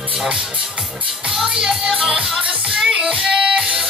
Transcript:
Oh yeah, I wanna sing it.